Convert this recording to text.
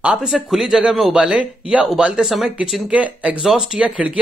आप इसे खुली जगह में उबालें या उबालते समय किचन के एग्जॉस्ट या खिड़की।